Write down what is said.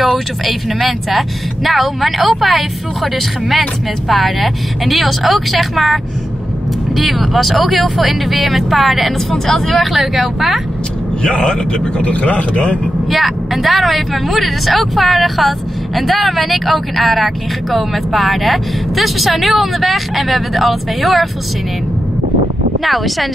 Shows of evenementen. Nou, mijn opa heeft vroeger dus gemend met paarden. En die was ook, zeg maar, die was ook heel veel in de weer met paarden. En dat vond hij altijd heel erg leuk, hè opa? Ja, dat heb ik altijd graag gedaan. Ja, en daarom heeft mijn moeder dus ook paarden gehad. En daarom ben ik ook in aanraking gekomen met paarden. Dus we zijn nu onderweg en we hebben er alle twee heel erg veel zin in. Nou, we zijn